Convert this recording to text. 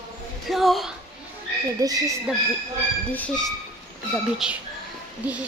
So, yeah, this is the beach. This is.